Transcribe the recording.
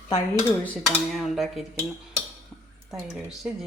തൈര് ഒഴിച്ചിട്ടാണ് ഞാൻ ഉണ്ടാക്കിയിരിക്കുന്നത്. തൈരൊഴിച്ച്.